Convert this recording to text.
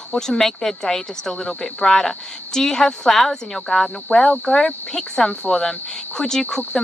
or to make their day just a little bit brighter. Do you have flowers in your garden? Well, go pick some for them. Could you cook them